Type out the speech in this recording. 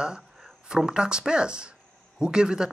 From taxpayers. Who gave you that?